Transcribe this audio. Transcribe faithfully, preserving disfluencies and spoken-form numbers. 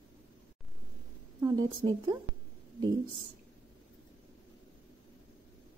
Now let's make the leaves.